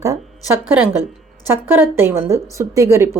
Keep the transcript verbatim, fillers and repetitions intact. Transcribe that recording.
சக்கரங்கள், சக்கரத்தை வந்து சுத்திகரிப்பு.